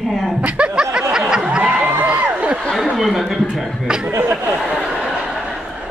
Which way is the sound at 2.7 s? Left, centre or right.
Centre.